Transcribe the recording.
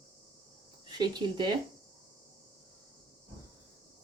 Şu şekilde.